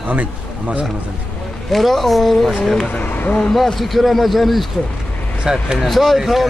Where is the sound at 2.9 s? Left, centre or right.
Left.